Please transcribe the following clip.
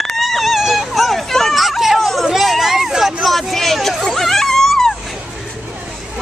Oh, fuck! I can't hold it. I suck my dick.